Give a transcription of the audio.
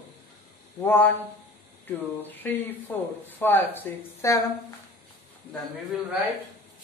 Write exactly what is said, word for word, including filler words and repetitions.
One, two, three, four, five, six, seven. Then we will write.